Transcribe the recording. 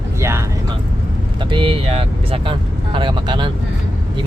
Ya emang. Tapi ya misalkan harga makanan di